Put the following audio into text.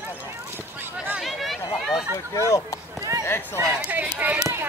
Nice work, girl. Excellent.